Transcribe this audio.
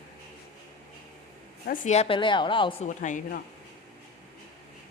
แล้วเสียไปแล้ว แล้วเอาสูตรให้พี่น้อง